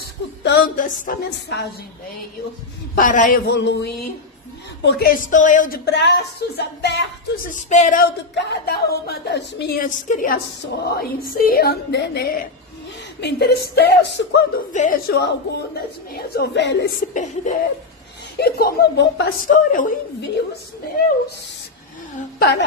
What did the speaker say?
Escutando esta mensagem veio para evoluir, porque estou eu de braços abertos esperando cada uma das minhas criações. E Andenê, me entristeço quando vejo algumas das minhas ovelhas se perderem. E como bom pastor, eu envio os meus para